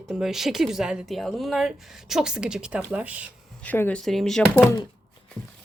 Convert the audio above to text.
Böyle şekli güzeldi diye aldım. Bunlar çok sıkıcı kitaplar. Şöyle göstereyim. Japon.